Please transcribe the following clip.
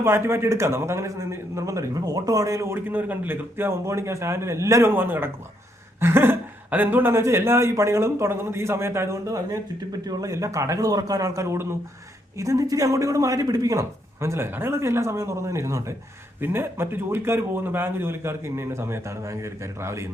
മാറ്റി മാറ്റി എടുക്കാം, നമുക്കങ്ങനെ നിർബന്ധമില്ല. ഇപ്പൊ ഓട്ടോ ആണെങ്കിലും ഓടിക്കുന്നവർ കണ്ടില്ലേ, കൃത്യം 9 മണിക്ക് ആ സ്റ്റാൻഡിൽ എല്ലാവരും അങ്ങ് വന്ന് കിടക്കുക. അതെന്തുകൊണ്ടാണെന്ന് വെച്ചാൽ എല്ലാ ഈ പണികളും തുടങ്ങുന്നത് ഈ സമയത്തായതുകൊണ്ട് അതിനെ ചുറ്റിപ്പറ്റിയുള്ള എല്ലാ കടകൾ തുറക്കാൻ ആൾക്കാർ ഓടുന്നു. ഇതെന്ന് ഇച്ചിരി അങ്ങോട്ടും ഇങ്ങോട്ടും മാറ്റി പിടിപ്പിക്കണം, മനസ്സിലായി? കടകളൊക്കെ എല്ലാ സമയവും തുറന്നു തന്നെ ഇരുന്നോട്ടെ. പിന്നെ മറ്റു ജോലിക്കാർ പോകുന്ന ബാങ്ക് ജോലിക്കാർക്ക് ഇന്ന ഇന്ന സമയത്താണ് ബാങ്ക് ജോലിക്കാർ ട്രാവൽ ചെയ്യുന്നത്.